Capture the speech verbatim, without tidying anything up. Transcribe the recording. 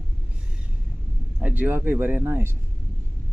जिवाकूय बरें ना अशें.